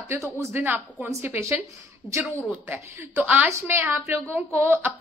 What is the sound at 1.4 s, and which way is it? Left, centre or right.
Speech, right.